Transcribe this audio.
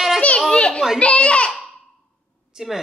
That's the only one. T-Man.